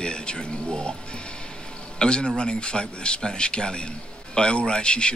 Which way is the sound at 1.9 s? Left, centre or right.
Centre.